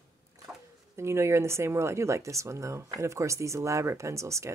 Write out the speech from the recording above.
Then you know you're in the same world. I do like this one, though. And, of course, these elaborate pencil sketches.